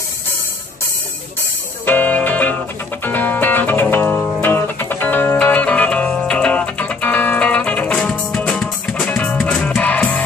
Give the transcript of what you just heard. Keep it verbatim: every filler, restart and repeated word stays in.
(no speech)